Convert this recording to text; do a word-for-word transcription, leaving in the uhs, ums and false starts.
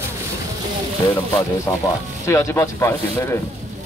一个两百，一个三百，最后这包一百，彼边买买。